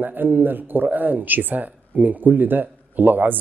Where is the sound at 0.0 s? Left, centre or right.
Right.